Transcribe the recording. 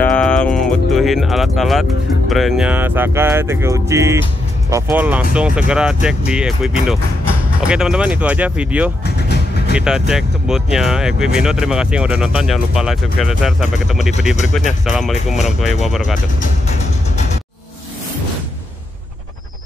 Yang butuhin alat-alat brandnya Sakai, Takeuchi, Lovol, langsung segera cek di Equipindo. Oke teman-teman, itu aja video kita cek boothnya Equipindo. Terima kasih yang udah nonton. Jangan lupa like, subscribe, dan share. Sampai ketemu di video berikutnya. Assalamualaikum warahmatullahi wabarakatuh.